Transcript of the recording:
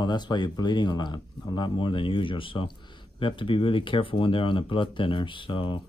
That's why you're bleeding a lot more than usual. So we have to be really careful when they're on a blood thinner. So